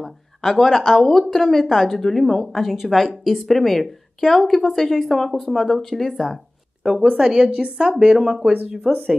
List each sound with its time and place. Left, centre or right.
0.0 s speech: centre
7.2 s speech: centre